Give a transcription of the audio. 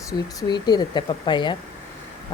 Sweet sweet ಇರುತ್ತೆ papaya.